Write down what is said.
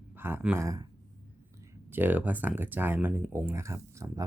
พระมา เจอพระสังกัจจายมาหนึ่งองค์นะครับสำหรับ